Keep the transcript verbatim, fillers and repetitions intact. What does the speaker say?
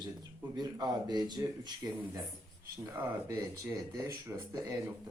Bu bir A B C üçgeninden. Şimdi A B C D, şurası da E nokta.